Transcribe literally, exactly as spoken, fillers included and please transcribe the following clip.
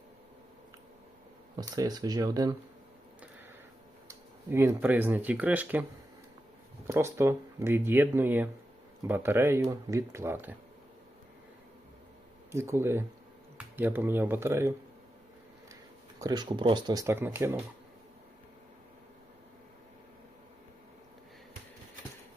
Ось цей S V G один. Він при знятті кришки просто від'єднує батарею від плати. І коли я поміняв батарею, кришку просто ось так накинув.